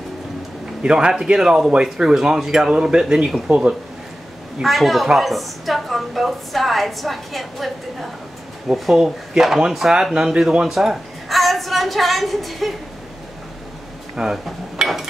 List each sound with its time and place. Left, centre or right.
0.8 s speech: centre
4.6 s a woman's voice: centre
8.9 s a woman's voice: centre
14.1 s dishes: centre